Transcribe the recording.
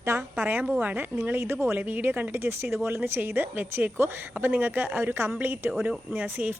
ദാ പറയാൻ പോവാണ്. നിങ്ങൾ ഇതുപോലെ വീഡിയോ കണ്ടിട്ട് ജസ്റ്റ് ഇതുപോലെ ഒന്ന് ചെയ്ത് വെച്ചേക്കൂ. അപ്പം നിങ്ങൾക്ക് ഒരു കംപ്ലീറ്റ് ഒരു സേഫ്റ്റി.